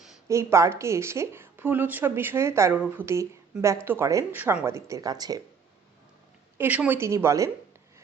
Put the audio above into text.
এই পার্কে এসে ফুল উৎসব বিষয়ে তার অনুভূতি ব্যক্ত করেন সাংবাদিকদের কাছে। এ সময় তিনি বলেন,